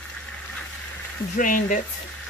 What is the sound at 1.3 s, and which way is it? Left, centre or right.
Speech, left.